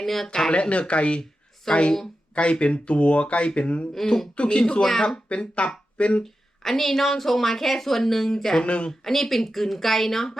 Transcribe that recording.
เนื้อไก่ ชำแหละเนื้อไก่ ไก่ ส่ง ไก่เป็นตัวไก่เป็นทุกชิ้นส่วนครับ เป็นตับเป็น อันนี้น้องส่งมาแค่ส่วนหนึ่งจ้ะ ส่วนหนึ่ง อันนี้เป็นกลืนไก่เนาะ